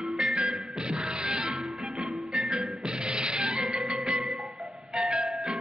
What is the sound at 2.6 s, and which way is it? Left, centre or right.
Music, centre.